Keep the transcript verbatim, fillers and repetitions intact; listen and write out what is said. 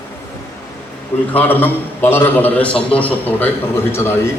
ഉദ്ഘാടനം വളരെ വളരെ സന്തോഷത്തോടെ നിർവഹിച്ചതായി.